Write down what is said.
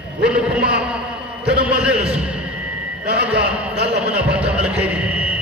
Wani kuma ta nan ma zai rasu. Don haka da Allah muna fatan alkhairi.